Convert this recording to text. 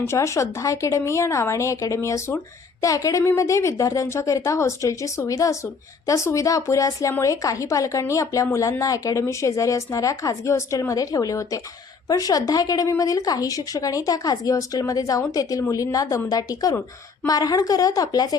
यांच्या श्रद्धा अकॅडमी या नावाने अकॅडमी असून त्या अकॅडमीमध्ये विद्यार्थ्यांच्याकरिता हॉस्टेलची सुविधा असून त्या सुविधा अपुऱ्या असल्यामुळे काही पालकांनी आपल्या मुलांना अकॅडमी शेजारी असणाऱ्या खाजगी हॉस्टेलमध्ये ठेवले होते. पण श्रद्धा अकॅडमीमधील काही शिक्षकांनी त्या खाजगी हॉस्टेलमध्ये जाऊन तेथील मुलींना दमदाटी करून मारहाण करत आपल्याच.